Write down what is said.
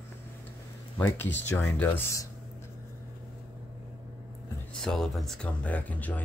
Mikey's joined us. Sullivan's come back and joined.